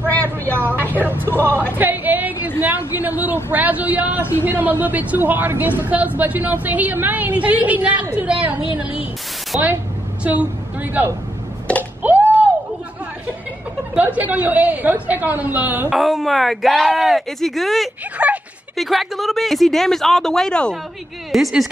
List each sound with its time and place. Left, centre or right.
0.9 s a woman's voice: right
1.5 s speech: left
1.8 s a sound: right
2.6 s a woman's voice: right
12.0 s a sound: right
13.9 s a woman's voice: centre
15.9 s speech: centre
18.1 s speech: centre
18.8 s speech: centre
21.3 s speech: centre